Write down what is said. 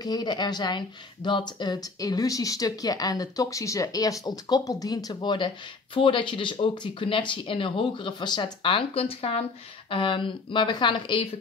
Er zijn dat het illusiestukje en het toxische eerst ontkoppeld dient te worden, voordat je dus ook die connectie in een hogere facet aan kunt gaan. Maar we gaan nog even